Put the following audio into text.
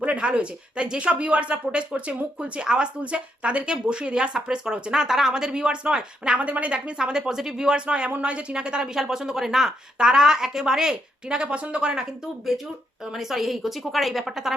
বলে ঢাল হয়েছে। তাই যেসব ভিউয়ার্সরা প্রোটেস্ট করছে, মুখ খুলছে, আওয়াজ তুলছে, তাদেরকে বসিয়ে দেওয়া, সাপ্রেস করা হচ্ছে। না, তারা আমাদের ভিউয়ার্স নয়, মানে আমাদের মানে that means আমাদের পজিটিভ ভিউয়ার্স নয়। এমন নয় যে টিনাকে তারা বিশাল পছন্দ করে না, তারা একেবারে টিনাকে পছন্দ করে না, কিন্তু বেচু মানে সরি এই কচি খোকার এই ব্যাপারটা তারা।